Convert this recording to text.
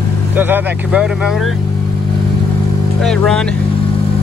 Does have that Kubota motor. Let it run.